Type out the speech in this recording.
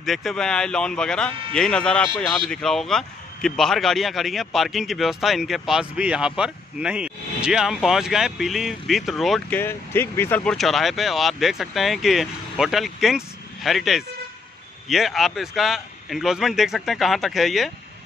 देखते हुए आए लॉन वगैरह, यही नज़ारा आपको यहाँ भी दिख रहा होगा कि बाहर गाड़ियाँ खड़ी हैं, पार्किंग की व्यवस्था इनके पास भी यहाँ पर नहीं। जी हम पहुँच गए हैं पीलीभीत रोड के ठीक बीसलपुर चौराहे पे और आप देख सकते हैं कि hotel Kings heritage, ये आप इसका इंक्लोजमेंट देख सकते हैं कहाँ तक है ये।